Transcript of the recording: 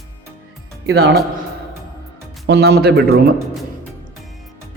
ഇതാണ് ഒന്നാമത്തെ ബെഡ്റൂം.